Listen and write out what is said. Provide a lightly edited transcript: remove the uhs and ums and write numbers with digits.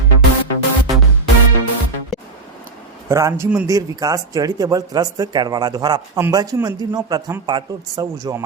રામજી મંદિર વિકાસ charitable trust Kerwada દ્વારા અંબાજી મંદિરનો પ્રથમ પાટોત્સવ ઉજવવામાં.